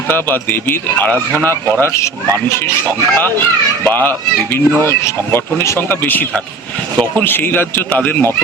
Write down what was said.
বা দেবীর আরাধনা করার মানুষের সংখ্যা বা বিভিন্ন সংগঠনের সংখ্যা বেশি থাকে, তখন সেই রাজ্য তাদের মতো।